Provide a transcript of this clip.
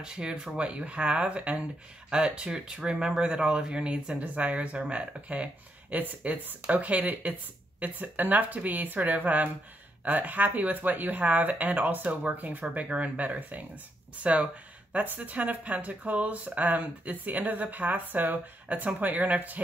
Gratitude for what you have, and to remember that all of your needs and desires are met. Okay, it's okay to it's enough to be sort of happy with what you have and also working for bigger and better things. So that's the Ten of Pentacles. It's the end of the path. So at some point you're gonna have to